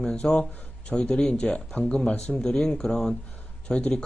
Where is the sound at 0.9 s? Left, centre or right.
Centre.